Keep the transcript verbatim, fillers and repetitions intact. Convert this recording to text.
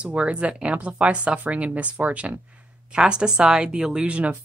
Words that amplify suffering and misfortune. Cast aside the illusion of